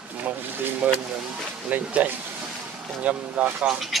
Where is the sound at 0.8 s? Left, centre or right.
Right.